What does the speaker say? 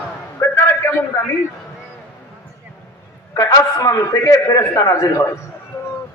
তারা কেমন দামি? আসমান থেকে ফেরেশতা নাজিল হয়।